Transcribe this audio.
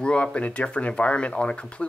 Grew up in a different environment on a completely